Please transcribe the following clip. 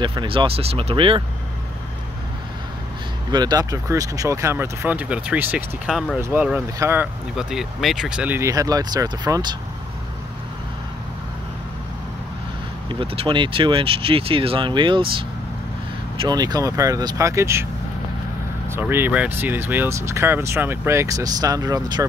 Different exhaust system at the rear. You've got adaptive cruise control camera at the front. You've got a 360 camera as well around the car. You've got the matrix LED headlights there at the front. You've got the 22-inch GT design wheels, which only come a part of this package. So really rare to see these wheels. There's carbon ceramic brakes as standard on the Turbo.